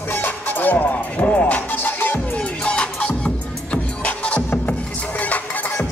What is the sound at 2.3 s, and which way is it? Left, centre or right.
Music, left.